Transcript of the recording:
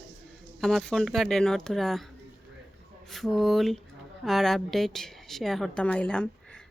আমার ফ্রন্ট গার্ডেনর থুড়া ফুল আর update share করতাম আইলাম।